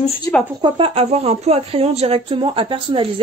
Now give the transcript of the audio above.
Je me suis dit bah pourquoi pas avoir un pot à crayon directement à personnaliser.